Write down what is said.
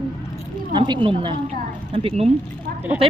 น้ำพริกหนุ่มนะ น้ำพริกหนุ่ม ก็ใส่